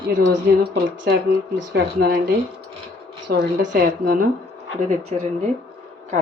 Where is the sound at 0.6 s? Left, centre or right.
Right.